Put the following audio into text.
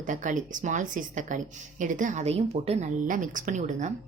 தக்காளி, small size தக்காளி எடுத்து அதையும் போட்டு நல்லா மிக்ஸ் பண்ணி விடுங்க.